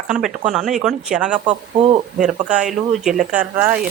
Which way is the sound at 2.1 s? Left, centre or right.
Centre.